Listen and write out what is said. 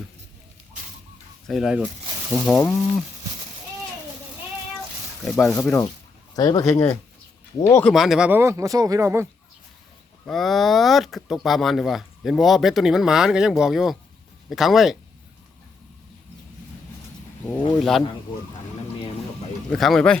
ใส่หลายรสหอมๆ ไก่บ้านครับพี่น้องใส่ปลาเค็งไงโอ้คือหมานแต่ว่าเบิ่งมาโซ่พี่น้องเบิ่ง ปาดตกปลาหมานแต่ว่าเห็นบ่เบ็ดตัวนี้มันหมานก็ยังบอกอยู่ไปขังไว้ โอ้ยหลาน ทางโคนทางน้ำเมียมันก็ไป ไปขังไว้ไป